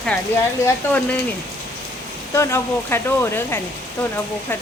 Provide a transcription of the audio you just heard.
ค่ะเหลือต้นนึงนี่ ต้นอะโวคาโดเด้อค่ะนี่ต้นอะโวคา